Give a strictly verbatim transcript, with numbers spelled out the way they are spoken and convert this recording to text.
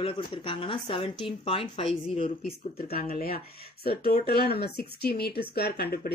எவ்வளோ கொடுத்துருக்காங்கன்னா seventeen point five zero rupees கொடுத்துருக்காங்க இல்லையா? ஸோ டோட்டலாக நம்ம sixty metre square கண்டுபிடி.